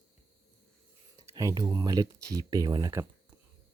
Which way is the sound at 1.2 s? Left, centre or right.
Centre.